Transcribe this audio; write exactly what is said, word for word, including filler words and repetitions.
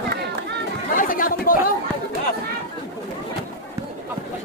Ay, sa yabang ni Boyong!